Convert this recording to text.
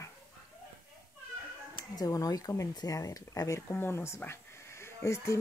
Según hoy comencé a ver cómo nos va.